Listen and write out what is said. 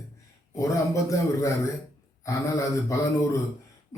ஒரு அம்பத்தான் விடுறாரு, ஆனால் அது பல நூறு.